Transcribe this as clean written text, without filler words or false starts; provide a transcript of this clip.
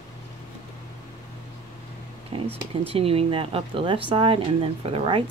Okay, so continuing that up the left side, and then for the right